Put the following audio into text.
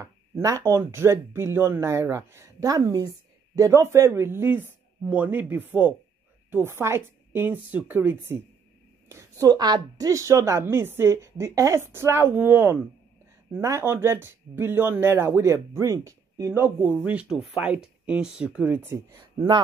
900 billion naira. That means they don first release money before to fight insecurity. So additional means say the extra one, 900 billion naira wey they bring, e no go reach to fight insecurity. Now,